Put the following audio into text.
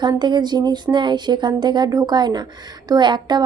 থেকে জিনিস নেয় সেখান থেকে আর ঢোকায় না। তো একটা।